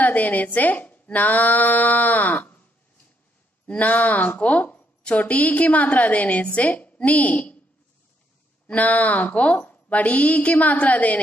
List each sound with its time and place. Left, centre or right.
0.0 s a woman's voice: left
3.6 s a woman's voice: left
8.6 s a woman's voice: left